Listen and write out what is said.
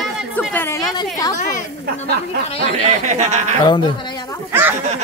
Superé lo del sapo. ¿Para dónde?